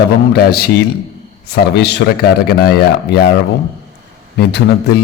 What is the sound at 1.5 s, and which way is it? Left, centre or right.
A man's voice, left.